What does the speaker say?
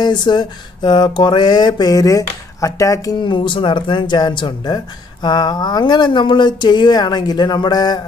കുറേ പേര് attacking moves നടത്താൻ ചാൻസ് ഉണ്ട്. അങ്ങനെ നമ്മൾ ചെയ്യുകയാണെങ്കിൽ നമ്മുടെ